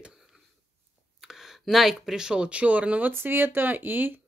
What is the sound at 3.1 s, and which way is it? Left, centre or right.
Speech, right.